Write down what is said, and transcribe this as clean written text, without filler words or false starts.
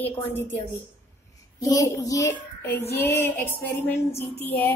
ये कौन जीती होगी? ये एक्सपेरिमेंट जीती है।